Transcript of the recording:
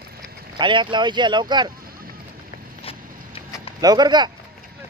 खाली हात लावायचे, लवकर लवकर का.